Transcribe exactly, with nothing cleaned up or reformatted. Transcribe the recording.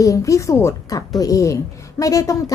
งพิสูจน์กับตัวเอง ไม่ได้ต้อง